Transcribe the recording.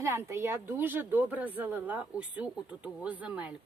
Гляньте, я дуже добре залила усю отутову земельку.